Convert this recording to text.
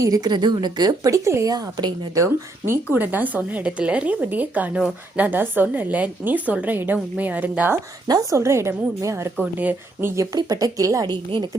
இருக்கிறது உனக்கு பிடிக்கலையா அப்படின்னதும், நீ கூட தான் சொன்ன இடத்துல ரேவதியை காணோம். நான் தான் சொன்னல, நீ சொல்ற இடம் உண்மையா இருந்தா நான் சொல்ற இடமும் உண்மையா இருக்கும்னு. நீ எப்படிப்பட்ட கில்லாடின்னு எனக்கு